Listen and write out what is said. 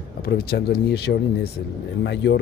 Aprovechando el nearshoring, es el mayor